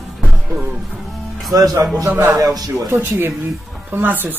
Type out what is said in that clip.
Zależy jak Dobra, miał siłę. To ci jebni. Pomasuj.